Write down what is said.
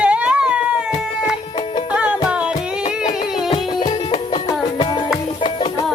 আমারি আমারি।